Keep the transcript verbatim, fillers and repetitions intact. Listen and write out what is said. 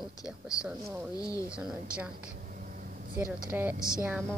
Benvenuti a questo nuovo video, io sono Junk zero tre, siamo.